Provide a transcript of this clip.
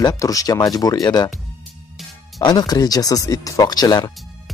Turishga majbur edi. Aniq rejasiz ittifoqchilar.